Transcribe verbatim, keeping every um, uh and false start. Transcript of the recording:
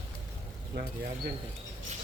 నాకు అర్జెంట్.